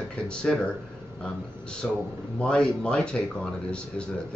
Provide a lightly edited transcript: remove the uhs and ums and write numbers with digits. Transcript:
Consider. So my take on it is that